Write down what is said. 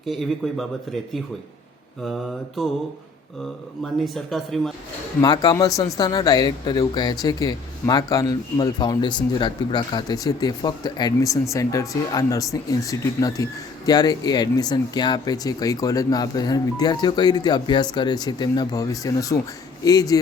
કે એવી કોઈ બાબત રહેતી હોય તો માનનીય સરકારશ્રીમાં. મા કામલ સંસ્થાના ડાયરેક્ટર એવું કહે છે કે મા કામલ ફાઉન્ડેશન જે રાજપીપળા ખાતે છે તે ફક્ત એડમિશન સેન્ટર છે, આ નર્સિંગ ઇન્સ્ટિટ્યૂટ નથી. ત્યારે એ એડમિશન ક્યાં આપે છે, કઈ કોલેજમાં આપે છે અને વિદ્યાર્થીઓ કઈ રીતે અભ્યાસ કરે છે, તેમના ભવિષ્યનું શું એ જે.